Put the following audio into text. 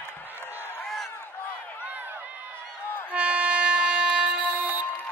(no speech)